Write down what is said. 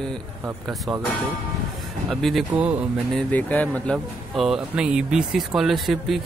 आपका स्वागत है। अभी देखो, मैंने देखा है मतलब अपना EBC scholarship.